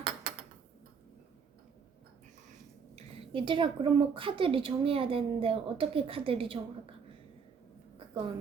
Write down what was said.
얘들아, 그럼 뭐 카드를 정해야 되는데 어떻게 카드를 정할까? 그건.